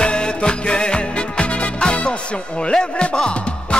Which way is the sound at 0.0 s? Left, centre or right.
Left.